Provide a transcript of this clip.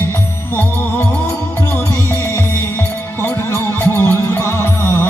মন্ত্র দিয়ে করলো ফুল বাগান।